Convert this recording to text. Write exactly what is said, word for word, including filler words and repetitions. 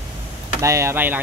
Đây đây là.